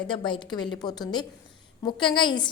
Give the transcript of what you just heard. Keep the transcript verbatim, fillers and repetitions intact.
అయితే బయటికి వెళ్ళిపోతుంది. ముఖ్యంగా ఈ.